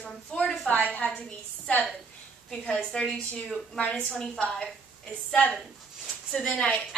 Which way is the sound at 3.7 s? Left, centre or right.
Left.